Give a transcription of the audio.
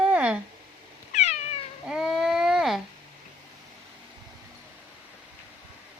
อ เออ